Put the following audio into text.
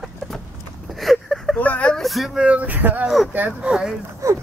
Whatever superheroes can catch fires.